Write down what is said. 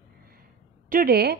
Today,